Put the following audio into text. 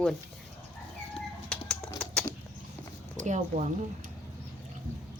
พู้น แจ่วบอง